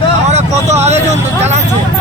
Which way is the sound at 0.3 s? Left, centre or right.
Right.